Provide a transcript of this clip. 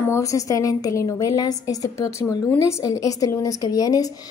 Amor se estrena en telenovelas este próximo lunes, este lunes que viene.